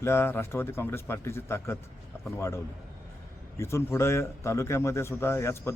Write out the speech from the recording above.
आपल्या राष्ट्रवादी काँग्रेस पार्टीची ताकद आपण वाढवली. इथून पुढं तालुक्यामध्ये सुद्धा याच पद्धतीने.